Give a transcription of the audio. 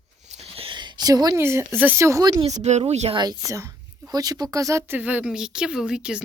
За сьогодні зберу яйця. Хочу показати вам, яке велике.